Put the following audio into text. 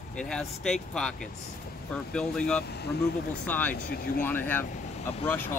It has stake pockets for building up removable sides should you want to have a brush hog.